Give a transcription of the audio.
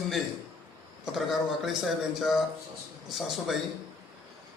शिंदे, पत्रकार वाकळे साहेब यांच्या सासूबाई.